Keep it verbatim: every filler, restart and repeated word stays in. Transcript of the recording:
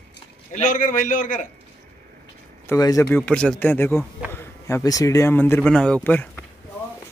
तो गाइस अभी ऊपर चलते हैं। देखो यहाँ पे सीढ़ियाँ, मंदिर बना हुआ है ऊपर।